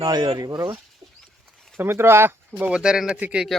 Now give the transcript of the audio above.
નાળિયેરી, બરોબર. તો મિત્રો, આ બહુ વધારે નથી કંઈ.